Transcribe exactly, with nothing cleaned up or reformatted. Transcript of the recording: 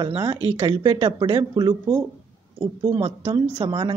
వలన ఈ కలిపేటప్పుడే పులుపు ఉప్పు మొత్తం సమానంగా.